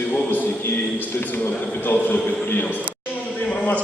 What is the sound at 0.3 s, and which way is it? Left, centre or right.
A man's voice, left.